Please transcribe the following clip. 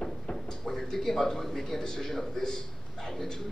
When you're thinking about making a decision of this magnitude,